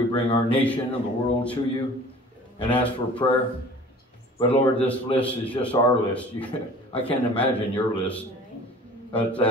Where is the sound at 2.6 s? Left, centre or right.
Centre.